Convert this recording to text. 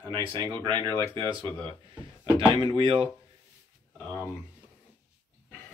A nice angle grinder like this with a diamond wheel.